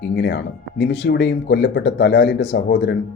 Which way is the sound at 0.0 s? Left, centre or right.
Left.